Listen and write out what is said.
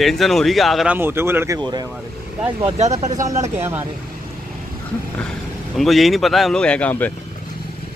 Tension हो रही है कि आगरा में होते हुए लड़के हो रहे हैं हमारे। गाइस बहुत ज़्यादा परेशान लड़के हैं हमारे। उनको यही नहीं पता है हम लोग हैं कहाँ पे।